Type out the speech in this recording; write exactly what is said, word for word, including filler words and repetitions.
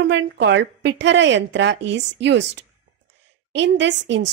Instrument called Pithara Yantra is used. In this instrument,